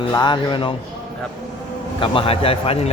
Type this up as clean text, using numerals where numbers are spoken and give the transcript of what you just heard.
ล้าใช่ไหมน้อง ครับ กลับมาหายใจไฟต์หนึง